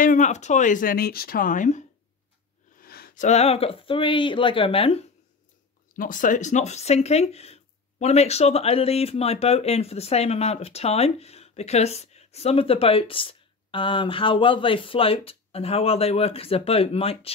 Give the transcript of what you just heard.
Same amount of toys in each time. So now I've got 3 Legomen. Not so, it's not sinking. Want to make sure that I leave my boat in for the same amount of time, because some of the boats, how well they float and how well they work as a boat might